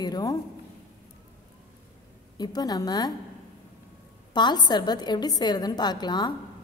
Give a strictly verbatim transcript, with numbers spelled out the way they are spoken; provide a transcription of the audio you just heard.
இப்போ நம்ம பால் சர்பத் எப்படி செய்கிறதுன்னு பார்க்கலாம்.